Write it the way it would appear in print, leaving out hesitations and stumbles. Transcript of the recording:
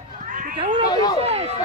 Che uno di.